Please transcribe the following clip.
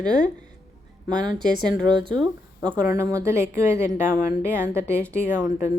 మనం చేసిన రోజు ఒక 2 ముద్దలు ఎక్కువే తింటామండి, అంత టేస్టీగా ఉంటుంది.